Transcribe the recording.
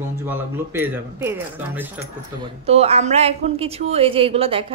বালাগুলো পেয়ে যাবেন। পেয়ে যাবেন। তো আমরা স্টার্ট করতে পারি। তো আমরা এখন কিছু এই যে এগুলো।